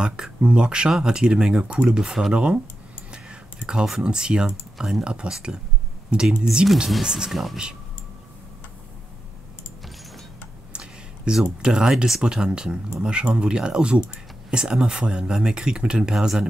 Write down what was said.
Moksha hat jede Menge coole Beförderung. Wir kaufen uns hier einen Apostel. Den siebenten ist es, glaube ich. So, drei Disputanten. Mal schauen, wo die alle... Oh so, es einmal feuern, weil mehr Krieg mit den Persern.